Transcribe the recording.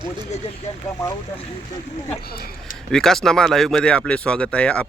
Polling agent can come out and give the Vikasnama लाईव्हमध्ये आपले स्वागत आहे.